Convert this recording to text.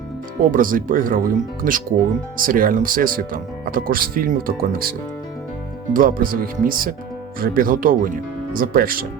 Образи по ігровим, книжковим, серіальним всесвітам, а також з фільмів та коміксів. Два призових місця вже підготовлені. За перше.